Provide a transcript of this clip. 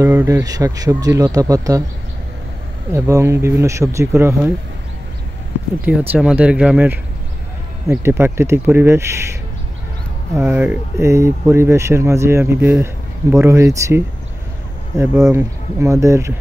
ধরনের শাকসবজি, লতাপাতা এবং বিভিন্ন সবজি করা হয়। এটি হচ্ছে আমাদের গ্রামের একটি প্রাকৃতিক পরিবেশ। আর এই পরিবেশের মাঝে আমি বড় হয়েছি এবং আমাদের।